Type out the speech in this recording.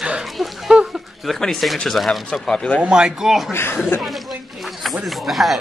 Dude, look how many signatures I have. I'm so popular. Oh my god. What is that?